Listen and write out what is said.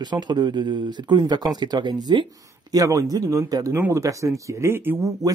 centre de cette colonie de vacances qui est organisée, et avoir une idée du nombre de personnes qui y allaient et où.